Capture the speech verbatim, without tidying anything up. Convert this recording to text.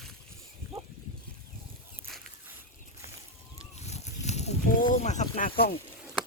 โค้งมาครับหน้ากล้อง